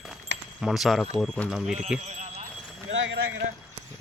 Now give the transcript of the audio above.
మనసారా కోరుకుందాం వీరికి.